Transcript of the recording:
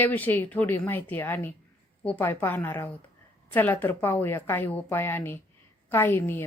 याविषयी थोडी माहिती आणि उपाय पाहणार आहोत. चला तर पाहूया काही उपाय आणि काही नियम.